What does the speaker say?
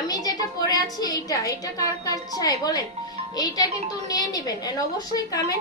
আমি যেটা পরে আছি এইটা, এটা কার কার চাই বলেন? এইটা কিন্তু নিয়ে নেবেন। এন্ড অবশ্যই কমেন্ট।